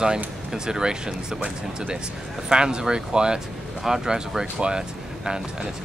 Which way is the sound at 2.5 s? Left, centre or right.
Centre.